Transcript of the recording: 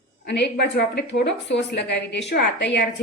અને એક બાજુ આપણે થોડોક સોસ લગાવી દઈશું. આ તૈયાર.